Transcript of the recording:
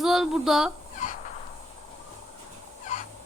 Var burada.